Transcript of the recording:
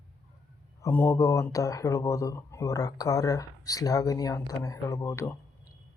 ಅಮೋಘ ಅಂತ ಹೇಳ್ಬೋದು. ಇವರ ಕಾರ್ಯ ಶ್ಲಾಘನೀಯ ಅಂತಾನೆ ಹೇಳ್ಬೋದು.